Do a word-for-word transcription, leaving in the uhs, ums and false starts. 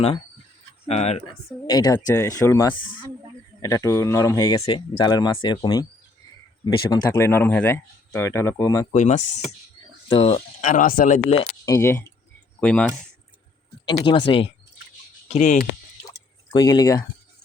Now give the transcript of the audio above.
না। আর এটা হচ্ছে শোল মাছ, এটা একটু নরম হয়ে গেছে, জালের মাছ এরকমই বেশিক্ষণ থাকলে নরম হয়ে যায়। তো এটা হলো কই মাছ, কই মাছ। তো আরও আস্তে চালাই দিলে এই যে কই মাছ। এটা কি মাছ রে? কিরে কই গেলি গা?